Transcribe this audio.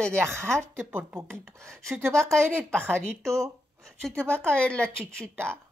De ajarte por poquito. Se te va a caer el pajarito, se te va a caer la chichita.